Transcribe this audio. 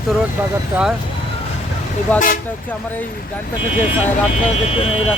Road বাজারটা, এই বাজারটা হচ্ছে আমার এই ডান পাশে যে রাস্তা দেখছেন, এই।